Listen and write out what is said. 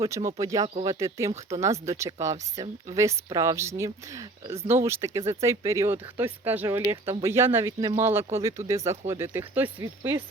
Хочемо подякувати тим, хто нас дочекався. Ви справжні. Знову ж таки, за цей період хтось каже: "Олег, там, бо я навіть не мала коли туди заходити". Хтось відписував.